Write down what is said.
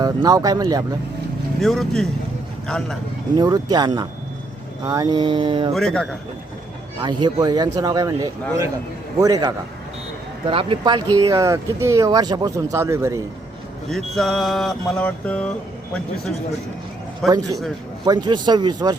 नाव काय म्हणले आपलं? निवृत्ती अण्णा. निवृत्ती अण्णा. आणि गोरे काका. आणि हे यांचं नाव काय म्हणले? गोरे काका. तर आपली पालखी किती वर्षापासून चालू आहे बरी? हीच मला वाटतं 25-26 वर्ष. 25-26 वर्ष.